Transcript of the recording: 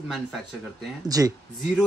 Manufacture करते हैं जी। 0।